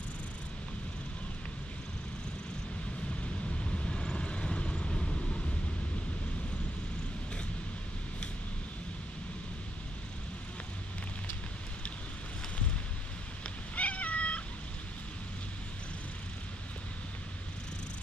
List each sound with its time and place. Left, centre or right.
3.7 s vehicle: centre
13.7 s cat: left